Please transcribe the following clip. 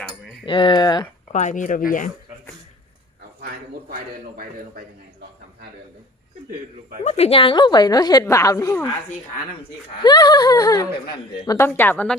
เออ ควายมีระเบียง เอาควายสมมติควายเดินลงไปเดินลงไปยังไง ลองทำท่าเดินดู ก็เดินลงไป มันก็ยางลงไปเนาะเฮ็ดบาปเนาะ ขาสีขานั่นสีขาแบบนั้นเลย มันต้องจับมันต้อง